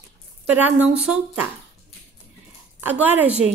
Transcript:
pra não soltar. Agora, gente,